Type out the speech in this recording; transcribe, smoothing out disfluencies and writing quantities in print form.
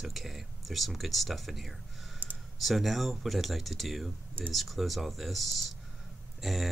Okay, there's some good stuff in here. So now what I'd like to do is close all this.